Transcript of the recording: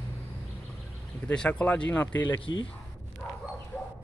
Tem que deixar coladinho na telha aqui.